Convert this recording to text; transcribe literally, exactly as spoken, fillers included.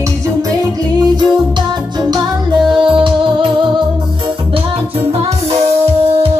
You make lead you back to my love, back to my love.